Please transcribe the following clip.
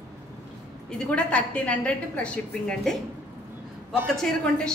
ఇది కూడా 1300 plus shipping అండి. ఒక్క చీర కొంటే.